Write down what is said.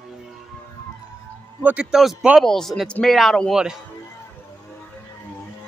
Look at those bubbles, and it's made out of wood.